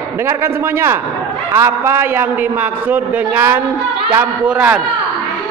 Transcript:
Dengarkan semuanya. Apa yang dimaksud dengan campuran?